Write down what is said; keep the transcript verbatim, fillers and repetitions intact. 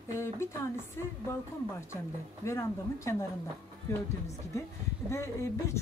Bir tanesi balkon bahçemde, verandamın kenarında gördüğünüz gibi ve bir